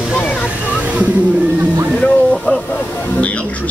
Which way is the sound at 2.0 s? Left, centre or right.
Left.